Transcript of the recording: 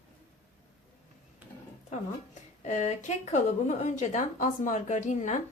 Tamam. Kek kalıbımı önceden az margarinle